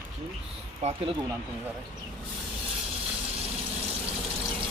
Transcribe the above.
पातेलं धुवून आणतो मी जरा.